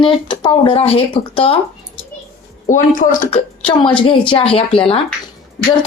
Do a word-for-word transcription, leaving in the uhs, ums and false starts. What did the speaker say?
Powder आहे, फक्त one fourth चम्मच घ्यायची आहे आपल्याला. जर.